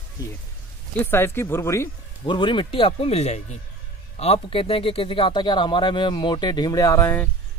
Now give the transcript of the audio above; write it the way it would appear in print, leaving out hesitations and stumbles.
ये इस साइज़ की भुरभुरी भुरभुरी मिट्टी आपको मिल जाएगी। आप कहते हैं कि किसी का आता है कि यार हमारे में मोटे ढीमड़े आ रहे हैं।